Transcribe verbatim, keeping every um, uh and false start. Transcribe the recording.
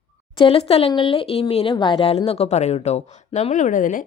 ചില സ്ഥലങ്ങളിൽ ഈ മീനെ വരാലെന്നൊക്കെ പറയും കേട്ടോ. നമ്മളിവിടെ ഇതിനെ.